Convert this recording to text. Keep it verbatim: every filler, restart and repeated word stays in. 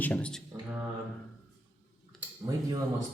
Чинності. Е, Ми ділимо.